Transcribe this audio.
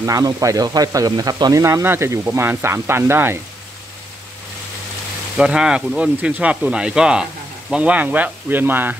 น้ำลงไปเดี๋ยวค่อยเติมนะครับ ตอนนี้น้ำน่าจะอยู่ประมาณ 3 ตันได้ ก็ถ้าคุณอ้นชื่นชอบตัวไหนก็ ว่างๆแวะเวียนมา